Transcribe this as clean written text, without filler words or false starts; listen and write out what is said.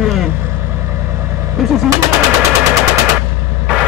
혹시.